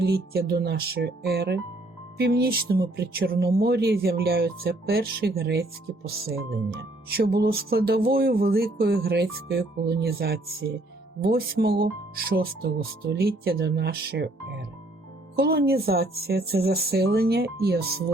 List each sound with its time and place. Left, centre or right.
0.0 s speech: right
15.4 s speech: right